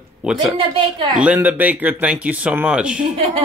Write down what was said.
What's Linda Baker. Linda Baker, thank you so much.